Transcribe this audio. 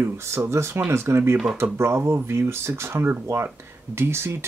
So this one is going to be about the BravoView 600 watt DC